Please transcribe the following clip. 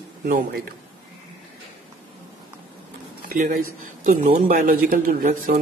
Clear guys? तो non biological जो drugs हैं।